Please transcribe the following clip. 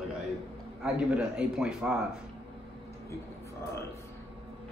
Like 8. I give it an 8.5. 8.5.